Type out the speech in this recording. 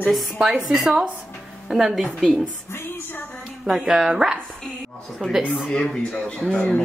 This spicy sauce and then these beans. Like a wrap. So this.